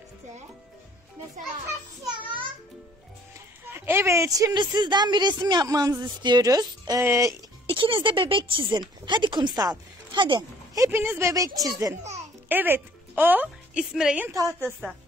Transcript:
Mesela. Evet, şimdi sizden bir resim yapmanızı istiyoruz. İkiniz de bebek çizin. Hadi Kumsal. Hadi hepiniz bebek çizin. Evet, o İsmiray'ın tahtası.